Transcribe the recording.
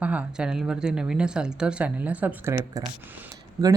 पहा. चॅनलवरती नवीन असाल तर चॅनलला सबस्क्राईब करा.